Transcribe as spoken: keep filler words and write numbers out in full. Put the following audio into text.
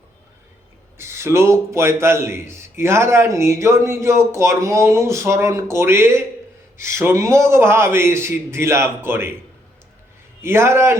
শ্লোক পঁয়তাল্লিশ। ইহারা নিজ নিজ কর্ম অনুসরণ করে সম্যকভাবে সিদ্ধি লাভ করে। ইহারা।